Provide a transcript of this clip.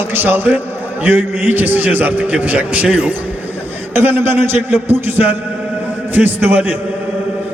Alkış aldı. Yövmiyeyi keseceğiz artık, yapacak bir şey yok. Efendim, ben öncelikle bu güzel Festivali.